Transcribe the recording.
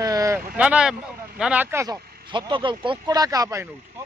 ନା ନା ନା ନା, ଆକାଶ, ସତ କଙ୍କଡ଼ା କାହା ପାଇଁ ନଉଛୁ?